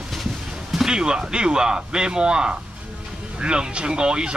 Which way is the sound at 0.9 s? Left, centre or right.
Right.